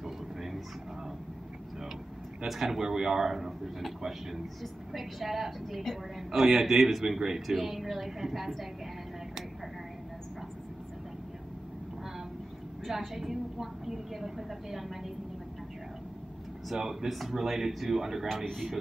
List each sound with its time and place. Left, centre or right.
0.0 s vehicle: centre
2.4 s a woman's voice: centre
2.8 s a woman's voice: centre
4.9 s a woman's voice: centre
7.2 s speech: right
7.4 s a woman's voice: centre
13.1 s a woman's voice: centre
16.6 s a woman's voice: centre